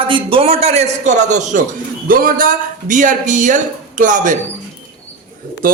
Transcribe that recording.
দোনোটা রেস করা দর্শক, দোনোটা বিআরপিএল ক্লাবের। তো।